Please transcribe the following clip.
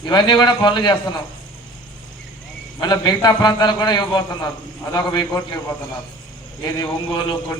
ఇవన్నీ కూడా పనులు చేస్తున్నాం. మళ్ళీ మిగతా ప్రాంతాలకు కూడా ఇవ్వబోతున్నారు. అదొక 1000 కోట్లు ఇవ్వబోతున్నారు. ఏది ఒంగోలు,